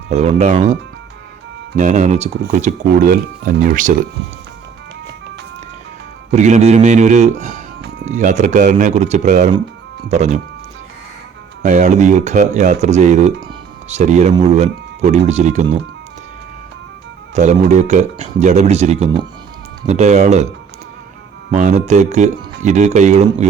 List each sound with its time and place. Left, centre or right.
0.1 s speech: right
6.3 s speech: right
11.6 s speech: right
17.3 s speech: right
21.5 s speech: right